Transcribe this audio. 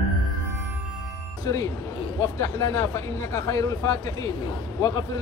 وافتح لنا فإنك خير الفاتحين واغفر.